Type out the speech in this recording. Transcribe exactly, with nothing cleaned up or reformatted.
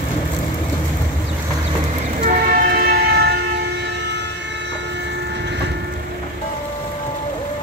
(no speech)